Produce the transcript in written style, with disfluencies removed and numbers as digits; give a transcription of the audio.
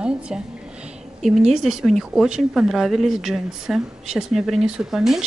Знаете? И мне здесь у них очень понравились джинсы. Сейчас мне принесут поменьше.